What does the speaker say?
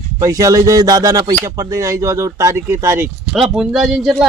પૈસા લઈ જાય, દાદાના પૈસા ફટ દઈને આવી જવા જો, તારીખે તારીખ. પેલા પુંજાજી કેટલા?